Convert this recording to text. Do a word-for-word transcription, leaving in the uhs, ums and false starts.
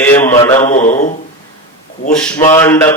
మనము కూష్మాండ.